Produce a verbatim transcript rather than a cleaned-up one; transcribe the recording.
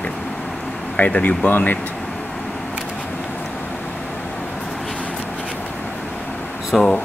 Either you burn it. So.